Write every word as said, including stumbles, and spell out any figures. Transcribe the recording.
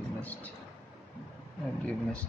Missed. And you missed.